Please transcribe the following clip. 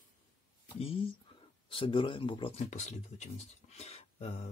И собираем в обратной последовательности.